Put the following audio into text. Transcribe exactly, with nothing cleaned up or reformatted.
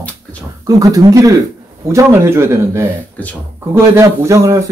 그쵸. 그럼 그 등기를 보장을 해줘야 되는데 그쵸. 그거에 대한 보장을 할 수.